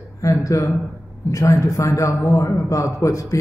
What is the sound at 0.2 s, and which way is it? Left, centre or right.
A man's voice, left.